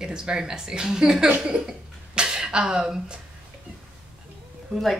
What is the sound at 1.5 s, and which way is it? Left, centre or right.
Cough, centre.